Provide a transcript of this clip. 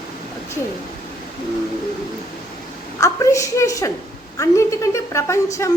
Okay, appreciation అన్నింటికంటే ప్రపంచం.